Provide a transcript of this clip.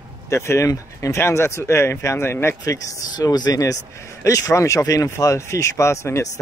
Der Film im Fernsehen, Netflix zu sehen ist. Ich freue mich auf jeden Fall. Viel Spaß, wenn ihr es